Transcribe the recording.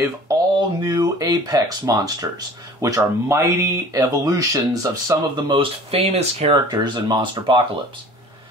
All new Apex monsters, which are mighty evolutions of some of the most famous characters in Monsterpocalypse.